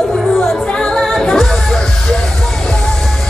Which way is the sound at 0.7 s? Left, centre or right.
Centre.